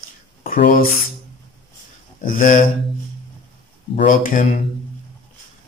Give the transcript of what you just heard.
Cross the broken.